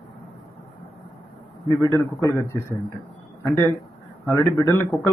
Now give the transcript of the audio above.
మీ బిడ్డను కుక్కలు కరిచేసాయంటే, అంటే ఆల్రెడీ బిడ్డల్ని కుక్కలు.